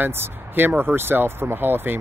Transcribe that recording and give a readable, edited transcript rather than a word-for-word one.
Him or herself from a Hall of Fame.